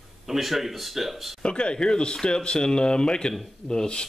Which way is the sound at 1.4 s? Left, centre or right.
Left.